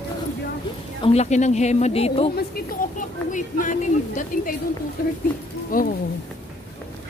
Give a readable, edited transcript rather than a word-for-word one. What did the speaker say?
Ang laki ng Hema dito. Oo, maski 2 o'clock wait natin. Dating tayo doon 2:30. Oo.